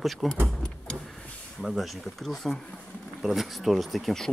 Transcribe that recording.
Багажник открылся. Правда, тоже с таким шумом.